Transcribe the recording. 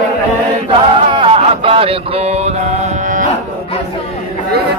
Barikooda.